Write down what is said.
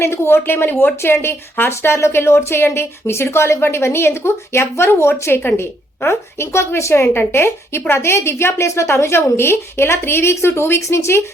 ఎందుకు ఓట్లేమని ఓట్ చేయండి, హాట్స్టార్లోకి వెళ్ళి ఓట్ చేయండి, మిస్డ్ కాల్ ఇవ్వండి, ఇవన్నీ ఎందుకు? ఎవ్వరూ ఓట్ చేయకండి. ఇంకొక విషయం ఏంటంటే ఇప్పుడు అదే దివ్య ప్లేస్ లో తనుజ ఉండి ఇలా 3 వీక్స్ 2 వీక్స్ నుంచి